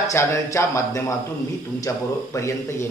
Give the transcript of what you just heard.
चॅनलच्या माध्यमातून मी तुमच्यापर्यंत.